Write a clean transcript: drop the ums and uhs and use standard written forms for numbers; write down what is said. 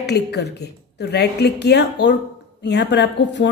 Click करके। तो right click किया और यहाँ पर आपको